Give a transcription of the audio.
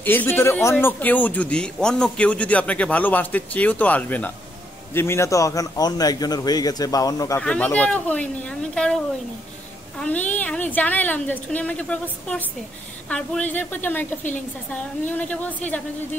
এর ভিতরে অন্য কেউ যদি আপনাকে ভালোবাসতে চেয়েও তো আসবে না যে মিনা তো এখন অন্য একজনের হয়ে গেছে বা অন্য কাউকে ভালোবাসে। আমি কারো হইনি, আমি জানাইলাম জাস্ট উনি আমাকে প্রপোজ করছে। আর পুলিশদের প্রতি আমার একটা ফিলিংস আছে। আর আমি ওনাকে বলছি যে আপনি যদি